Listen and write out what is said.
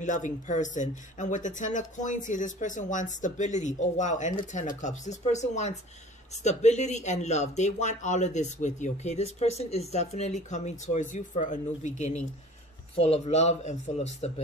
Loving person. And with the Ten of Coins here, this person wants stability. Oh, wow. And the Ten of Cups. This person wants stability and love. They want all of this with you, okay? This person is definitely coming towards you for a new beginning, full of love and full of stability.